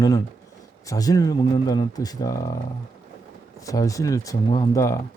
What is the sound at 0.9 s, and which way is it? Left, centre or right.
Speech, centre.